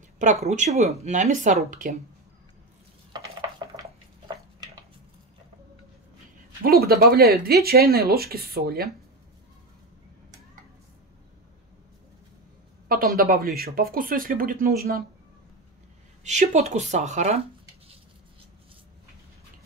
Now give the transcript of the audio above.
Прокручиваю на мясорубке. В лук добавляю 2 чайные ложки соли. Потом добавлю еще по вкусу, если будет нужно. Щепотку сахара.